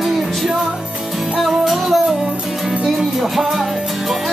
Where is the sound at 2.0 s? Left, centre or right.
Centre.